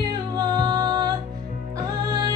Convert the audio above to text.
You are. I